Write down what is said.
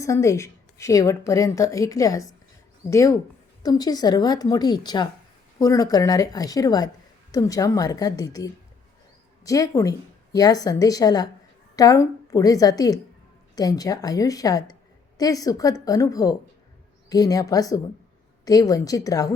संदेश शेवटपर्यंत ऐकल्यास देव तुमची सर्वात मोठी इच्छा पूर्ण करणारे आशीर्वाद तुमच्या मार्गात देतील. जे कोणी या संदेशाला टाळून पुढे जातील त्यांच्या आयुष्यात ते सुखद अनुभव घेण्यापासून ते वंचित राहू.